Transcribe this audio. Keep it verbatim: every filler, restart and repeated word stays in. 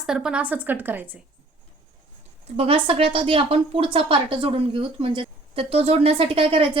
तर पण असंच कट करायचंय. तर बघा, सगळ्यात आधी आपण पुढचा पार्ट जोडून घेऊ. म्हणजे तर तो जोडण्यासाठी काय करायचं?